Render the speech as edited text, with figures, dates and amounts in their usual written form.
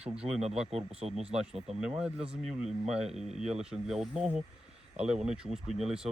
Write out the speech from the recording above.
Що бджоли на два корпуси однозначно там немає для зимівлі, є лише для одного, але вони чомусь піднялися.